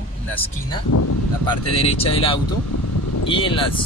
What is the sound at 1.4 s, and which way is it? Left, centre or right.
Speech, centre.